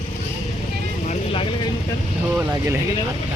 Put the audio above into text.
हो, लागेल.